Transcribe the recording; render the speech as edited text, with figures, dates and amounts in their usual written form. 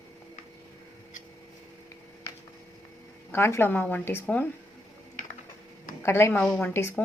Cornflour மாவு 1 teaspoon, கடலை மாவு 1 டீஸ்பூன்.